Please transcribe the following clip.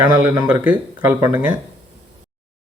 Channel நம்பருக்கு கால் பண்ணுங்கள்.